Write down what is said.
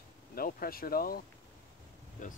No pressure at all. Just